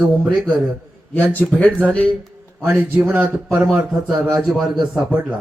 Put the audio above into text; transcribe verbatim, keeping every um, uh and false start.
उमरेकर यांची भेट झाली आणि जीवनात परमार्थाचा राजमार्ग सापडला.